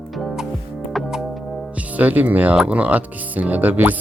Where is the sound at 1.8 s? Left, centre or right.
Right.